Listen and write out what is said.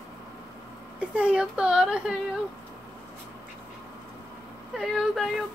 さよならよ。さよなら。